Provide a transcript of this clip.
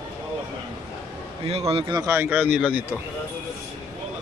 Ayun, kung ano kinakain kaya nila nito.